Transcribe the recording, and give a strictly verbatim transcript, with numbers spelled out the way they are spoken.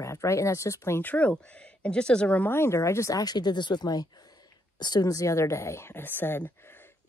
Right? And that's just plain true. And just as a reminder, I just actually did this with my students the other day. I said,